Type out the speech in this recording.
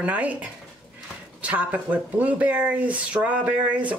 Night. Top it with blueberries, strawberries,